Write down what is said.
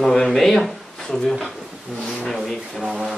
No vermelho? Subiu. Eu vi que não.